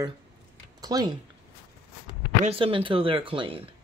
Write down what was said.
Clean. Rinse them until they're clean.